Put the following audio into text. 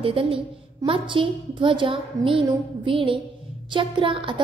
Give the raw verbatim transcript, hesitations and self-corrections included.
ಮಧ್ಯದಲ್ಲಿ ಮಚ್ಚೆ, ಧ್ವಜ, ಮೀನು, ವೀಣೆ, ಚಕ್ರ ಅಥವಾ.